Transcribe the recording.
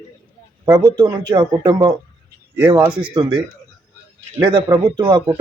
ప్రభుత్వం నుంచి ఆ కుటుంబం ఏం ఆశిస్తుంది, లేదా ప్రభుత్వం ఆ కుటుంబం.